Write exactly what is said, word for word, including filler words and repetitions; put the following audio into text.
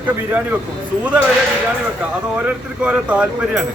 ബിരിയാണി വെക്കും. സൂത വരെ ബിരിയാണി വെക്കാം. അത് ഓരോരുത്തർക്കും ഓരോ താല്പര്യമാണ്.